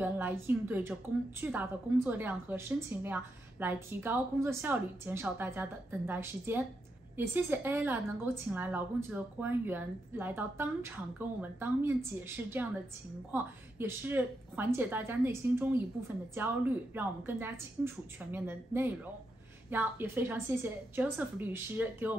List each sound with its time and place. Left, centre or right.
0.0 s a woman's voice: centre